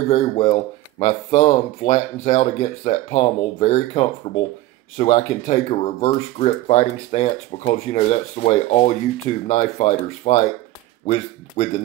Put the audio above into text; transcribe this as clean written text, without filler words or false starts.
Very well. My thumb flattens out against that pommel, very comfortable, so I can take a reverse grip fighting stance because, you know, that's the way all YouTube knife fighters fight, with the